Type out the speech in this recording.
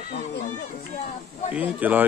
Khi ti lai.